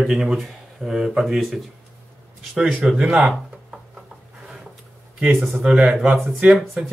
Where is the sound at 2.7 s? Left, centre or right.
Centre.